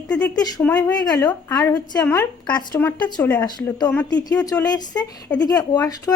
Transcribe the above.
দেখতে দেখতে সময় হয়ে গেল, আর হচ্ছে আমার কাস্টমারটা চলে আসলো। তো আমার তিথিও চলে এসছে। এদিকে ওয়াশ।